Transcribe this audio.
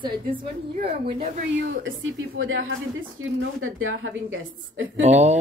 So this one here, whenever you see people they are having this, you know that they are having guests. Oh.